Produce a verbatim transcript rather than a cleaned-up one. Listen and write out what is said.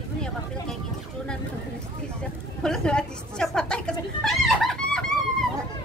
Niya papel kay gitunan ng anesthesia. Wala na anesthesia, patay kasi.